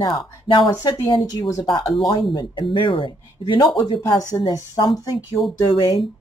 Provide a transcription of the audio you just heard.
Out. Now, I said the energy was about alignment and mirroring. If you're not with your person, there's something you're doing.